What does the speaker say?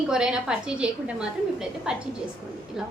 ఇంకెవరైనా పర్చేజ్ చేయకుంటే మాత్రం ఇప్పుడైతే పర్చేజ్ చేసుకోండి. ఇలా.